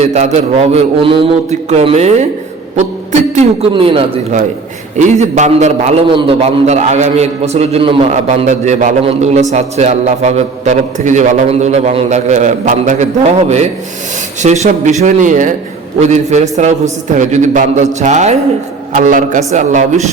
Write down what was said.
তাদের রবের অনুমতিক্রমে প্রত্যেকটি হুকুম নিয়ে নাজিল হয়। এই যে বান্দার ভালো মন্দ, বান্দার আগামী এক বছরের জন্য বান্দার যে ভালো মন্দগুলো চাচ্ছে, আল্লাহ পাকের তরফ থেকে যে ভালো মন্দগুলো বান্দাকে দেওয়া হবে, সেই সব বিষয় নিয়ে ওই দিন ফেরেশতারা উপস্থিত থাকে। যদি বান্দা চায় আল্লাহর কাছে, আল্লাহ অবশ্যই।